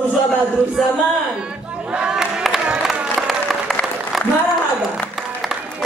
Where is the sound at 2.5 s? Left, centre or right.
Centre.